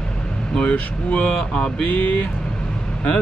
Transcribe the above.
Neue Spur, AB. Ja,